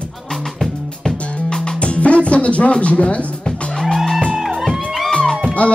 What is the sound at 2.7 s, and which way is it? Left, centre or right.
Speech, left.